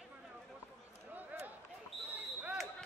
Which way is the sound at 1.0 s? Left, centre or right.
Right.